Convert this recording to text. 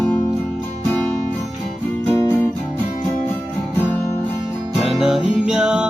ဒဏ္ဍာရီများ။